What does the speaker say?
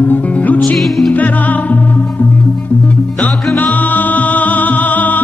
Lucind pe ram, dacă n-am.